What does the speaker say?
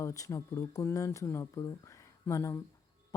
వచ్చినప్పుడు, కుందన్స్ ఉన్నప్పుడు మనం.